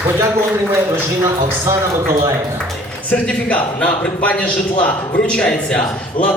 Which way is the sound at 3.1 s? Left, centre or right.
Left.